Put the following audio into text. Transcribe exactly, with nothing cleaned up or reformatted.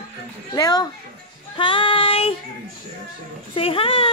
Leo, hi. Say hi.